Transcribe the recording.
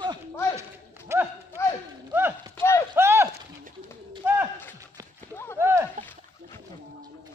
ไป ไป ไป ไป ไป ไป